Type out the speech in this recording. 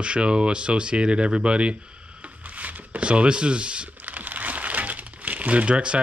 Show associated everybody. So this is the direct side.